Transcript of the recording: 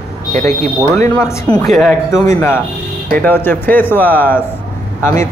এটা কি বোরোলিন মাখছি মুখে? একদমই না, এটা হচ্ছে ফেস ওয়াশ। আমি